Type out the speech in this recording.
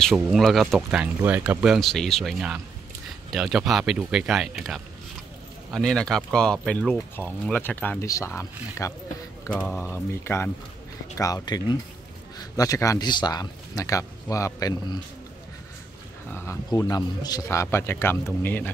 สูงแล้วก็ตกแต่งด้วยกระเบื้องสีสวยงาม เดี๋ยวจะพาไปดูใกล้ๆนะครับ อันนี้นะครับก็เป็นรูปของรัชกาลที่3นะครับ ก็มีการ กล่าวถึง รัชกาลที่3นะครับว่าเป็น ผู้นำสถาปัตยกรรมตรงนี้นะ